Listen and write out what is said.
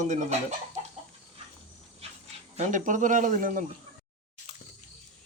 തിന്നത്തില്ല. അതുകൊണ്ട് ഇപ്പുറത്തൊരാൾ തിന്നുന്നുണ്ട്.